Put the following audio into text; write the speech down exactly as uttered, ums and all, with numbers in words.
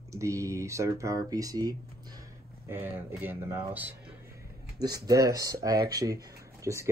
The CyberPower P C, and again the mouse. This desk I actually just got.